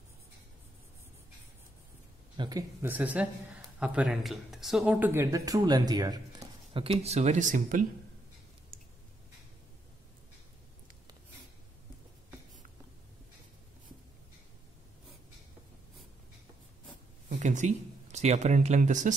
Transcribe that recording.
Okay, this is a apparent length. So how to get the true length here? Okay, so very simple. You can see apparent length, this is.